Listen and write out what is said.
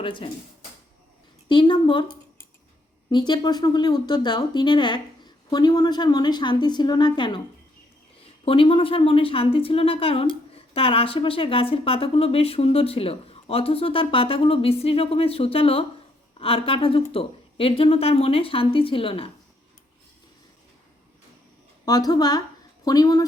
করেছেন। 3 নম্বর, নিচের প্রশ্নগুলির উত্তর দাও। 3-এর 1, ফণি মনসার মনে শান্তি ছিল না কেন? ফণি মনসার মনে শান্তি ছিল না কারণ তার আশেপাশের গাছের পাতাগুলো বেশ সুন্দর ছিল, অথচ তার পাতাগুলো বিশ্রী রকমের সূচালো আর কাঁটাযুক্ত। এর জন্য তার মনে শান্তি ছিল না। অথবা ফণি।